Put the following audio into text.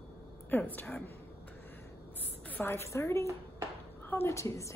It was time. It's 5:30 on a Tuesday.